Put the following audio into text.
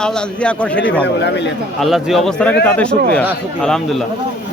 আল্লাহ দিয়া করে সেটাই ভালো। আল্লাহ যে অবস্থা রাখে তাতে শুক্রিয়া, আলহামদুলিল্লাহ।